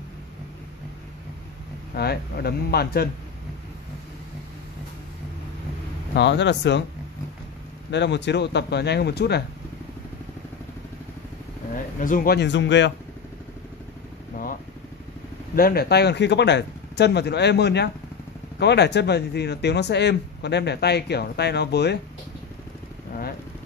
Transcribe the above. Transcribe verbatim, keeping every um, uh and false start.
Đấy, nó đấm bàn chân. Đó, rất là sướng. Đây là một chế độ tập nhanh hơn một chút này. Đấy, nó rung quá, nhìn rung ghê không? Đó. Đây em để tay, còn khi các bác để chân vào thì nó êm hơn nhá. Các bác để chân vào thì nó tiếng nó sẽ êm, còn đem để tay kiểu tay nó với. Đấy.